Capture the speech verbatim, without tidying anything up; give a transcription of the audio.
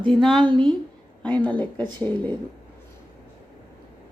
దినాల్ని ఆయన లెక్క చేయలేదు.